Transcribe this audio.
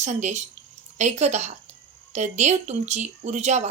संदेश ऐकत आहात, तर देव तुमची ऊर्जा.